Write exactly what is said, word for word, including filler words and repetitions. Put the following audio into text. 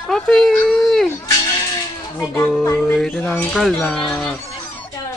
Papi! Agoy, tinangkal na.